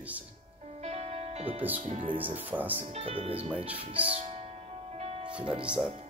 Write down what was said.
Quando eu penso que inglês é fácil, é cada vez mais difícil. Finalizar.